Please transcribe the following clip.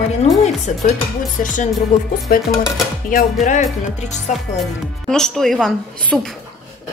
Маринуется, то это будет совершенно другой вкус, поэтому я убираю это на 3 часа в холодильник. Ну что, Иван, суп.